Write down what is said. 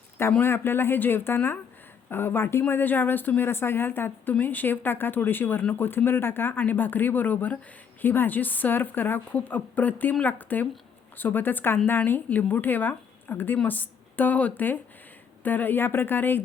त्यामुळे आपल्याला हे जेवताना वाटीमध्ये ज्यावेळेस तुम्ही रस्सा घ्याल त्यात तुम्ही शेव टाका, थोडीशी वरनं कोथिंबीर टाका आणि भाकरीबरोबर ही भाजी सर्व करा. खूप अप्रतिम लागते. सोबतच कांदा आणि लिंबू ठेवा, अगदी मस्त होते. तर या प्रकारे.